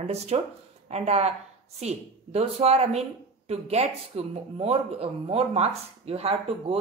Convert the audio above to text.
Understood? And see, those who are, I mean, to get more marks, you have to go.